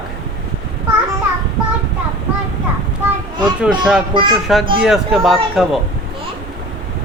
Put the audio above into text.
কচু শাক, কচু শাক দিয়ে আজকে ভাত খাবো।